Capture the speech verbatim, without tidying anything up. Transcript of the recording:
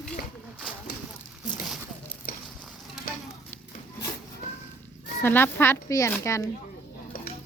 สลับพัดเปลี่ยนกัน